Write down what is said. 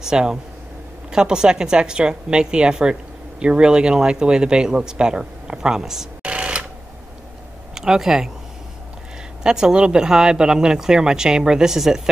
So, a couple seconds extra, make the effort. You're really going to like the way the bait looks better. I promise. Okay, that's a little bit high, but I'm going to clear my chamber. This is at